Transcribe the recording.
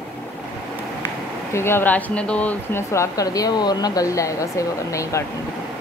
क्योंकि अब राश ने तो उसमें सुराख कर दिया, वो और ना गल जाएगा सेब अगर नहीं काटेंगे तो।